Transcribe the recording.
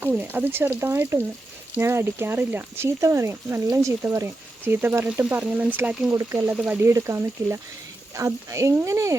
അത് ചെറുതായിട്ടൊന്ന് ഞാൻ അടിക്കാറില്ല. ചീത്ത പറയും, നല്ല ചീത്ത പറയും. ചീത്ത പറഞ്ഞിട്ടും പറഞ്ഞ് മനസ്സിലാക്കിയും കൊടുക്കുക, അല്ലാതെ വടിയെടുക്കാൻ നിൽക്കില്ല. അത് എങ്ങനെ.